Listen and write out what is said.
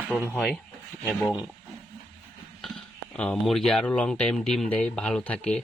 হয় এবং মুরগি আরও লং টাইম ডিম দেয়, ভালো থাকে।